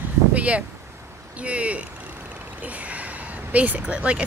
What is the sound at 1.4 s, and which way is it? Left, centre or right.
Speech, centre.